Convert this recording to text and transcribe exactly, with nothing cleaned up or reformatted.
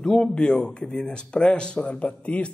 Dubbio che viene espresso dal Battista.